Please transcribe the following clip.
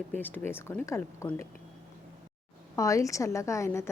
Paste వేసుకొని కలుపుకోండి. Oil చల్లగా అయిన.